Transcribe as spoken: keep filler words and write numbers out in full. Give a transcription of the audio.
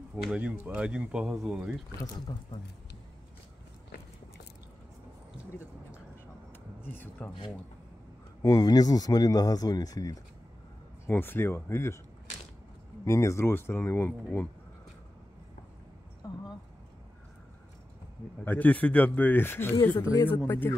Вон один, один по газону, видишь, пошел. Да сюда стань. Смотри, как у меня хорошо. Иди сюда, вот. Вон внизу, смотри, на газоне сидит. Вон слева, видишь? Не-не, с другой стороны, вон, вон. Ага. А те сидят, да и... Лезут, лезут потихоньку.